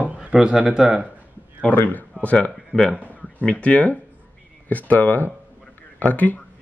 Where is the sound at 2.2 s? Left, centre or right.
Left.